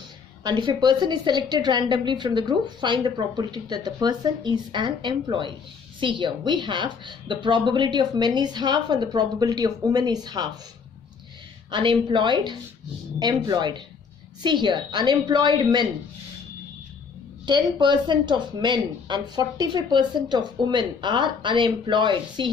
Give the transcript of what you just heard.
And if a person is selected randomly from the group, find the probability that the person is an employee. See here, we have the probability of men is half and the probability of women is half. Unemployed, employed. See here, unemployed men. 10% of men and 45% of women are unemployed. See